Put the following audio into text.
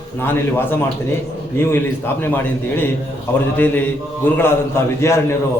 ನಾನಿಲ್ಲಿ ವಾಸ ಮಾಡ್ತೀನಿ, ನೀವು ಇಲ್ಲಿ ಸ್ಥಾಪನೆ ಮಾಡಿ ಅಂತ ಹೇಳಿ ಅವರ ಜೊತೆಯಲ್ಲಿ ಗುರುಗಳಾದಂಥ ವಿದ್ಯಾರಣ್ಯರು.